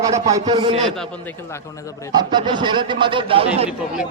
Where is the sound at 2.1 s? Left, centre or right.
Centre.